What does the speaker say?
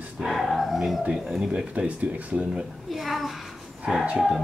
The main thing. Any appetite is still excellent, right? Yeah. So I check the